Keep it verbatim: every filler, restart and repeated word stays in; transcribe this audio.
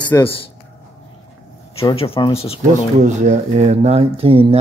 This Georgia Pharmacist Quarterly. This was uh, in nineteen.